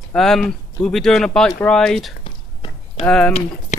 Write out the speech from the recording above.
We'll be doing a bike ride.